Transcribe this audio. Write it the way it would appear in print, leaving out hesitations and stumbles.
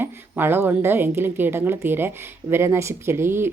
വളമുണ്ട് എങ്കിലും കീടങ്ങൾ തീരെ ഇവരെ നശിപ്പിക്കില്ല. ഈ